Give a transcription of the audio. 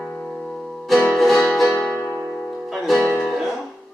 Fajny dźwięk, nie?